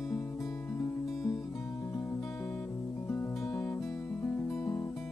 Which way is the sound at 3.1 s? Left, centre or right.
Left.